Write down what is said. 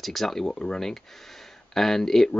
That's exactly what we're running, and it